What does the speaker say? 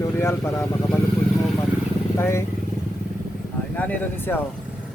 Tutorial para makabalo pud mo magtahi. Inani ra ni siya oh.